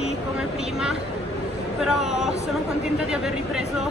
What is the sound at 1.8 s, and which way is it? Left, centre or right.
Speech, centre.